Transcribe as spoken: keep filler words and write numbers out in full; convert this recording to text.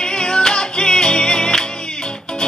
Lucky.